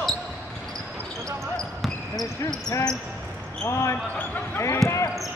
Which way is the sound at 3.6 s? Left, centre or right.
Left.